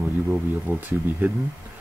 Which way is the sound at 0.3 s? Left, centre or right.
Right.